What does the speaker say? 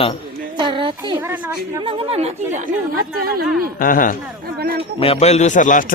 ఆహా. మీ అబ్బాయిలు చూసారు లాస్ట్.